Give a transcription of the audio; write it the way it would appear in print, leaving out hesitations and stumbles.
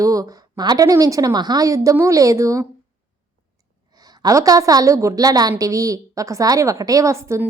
మాటను మించిన మహాయుద్ధమూ లేదు. అవకాశాలు గుడ్లలాంటివి. ఒకసారి ఒకటే వస్తుంది.